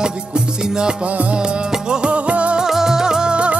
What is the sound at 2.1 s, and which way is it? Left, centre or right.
Music, right.